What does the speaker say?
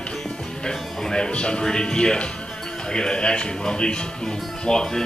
Okay. I'm gonna have it separated here. I gotta actually weld these little slots in.